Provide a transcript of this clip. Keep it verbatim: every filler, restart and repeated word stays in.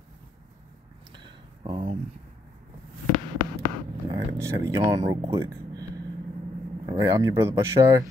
Um, I just had a yawn real quick. All right, I'm your brother Bashar.